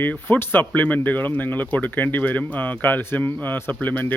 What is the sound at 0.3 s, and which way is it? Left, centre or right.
Speech, left.